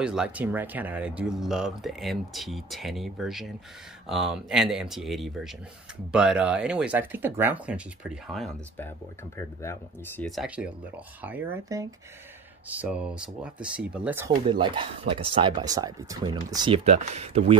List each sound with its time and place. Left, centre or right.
0.0 s speech: centre; by 17.6 s right